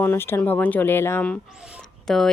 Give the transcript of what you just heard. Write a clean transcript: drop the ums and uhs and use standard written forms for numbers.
অনুষ্ঠান ভবন চলে এলাম। তো।